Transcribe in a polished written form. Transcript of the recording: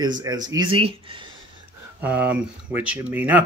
is as easy, which it may not.